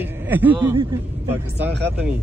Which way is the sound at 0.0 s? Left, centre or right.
Centre.